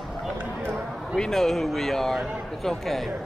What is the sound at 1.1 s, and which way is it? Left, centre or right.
Speech, centre.